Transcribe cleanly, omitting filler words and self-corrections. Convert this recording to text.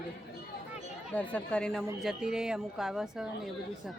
દર્શન કરીને અમુક જતી રહી, અમુક આવે છે ને એ બધું છે.